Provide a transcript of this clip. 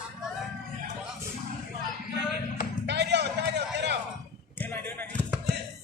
ได้เดียวได้เดียว get out.